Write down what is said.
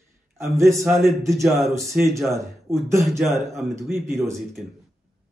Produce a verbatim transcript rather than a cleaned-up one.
Em vê salê du car û sê car û deh car em di wî pîrozî dikin.